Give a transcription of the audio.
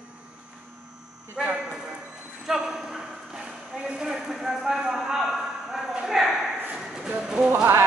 Good job, Rover. Jump. Angus, come here, come here. That's my ball out. My ball. Come here. Good boy.